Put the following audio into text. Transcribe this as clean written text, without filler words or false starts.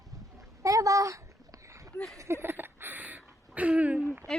Merhaba.